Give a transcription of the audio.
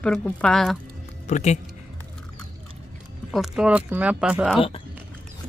Preocupada. ¿Por qué? Por todo lo que me ha pasado.